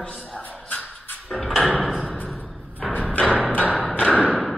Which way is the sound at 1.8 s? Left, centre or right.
Centre.